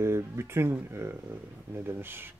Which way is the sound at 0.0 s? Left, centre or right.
Right.